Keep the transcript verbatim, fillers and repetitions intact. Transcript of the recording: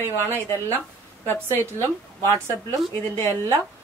ആണ്. ഇതെല്ലാം വെബ്സൈറ്റിലും വാട്സപ്പിലും ഇതിന്റെ എല്ലാം.